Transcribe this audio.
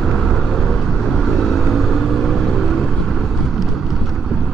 (no speech)